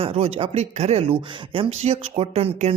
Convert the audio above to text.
રોજ આપણી ઘરેલું MCX cotton.